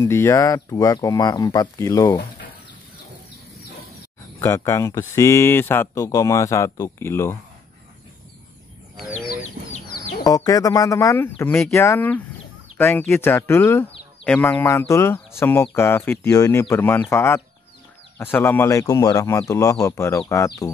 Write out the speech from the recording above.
India 2,4 kilo. Gagang besi 1,1 kilo. Oke teman-teman, demikian tangki jadul emang mantul. Semoga video ini bermanfaat. Assalamualaikum warahmatullahi wabarakatuh.